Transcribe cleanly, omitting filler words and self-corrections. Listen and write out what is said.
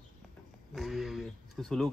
हो गए, हो गए। इसको स्लो।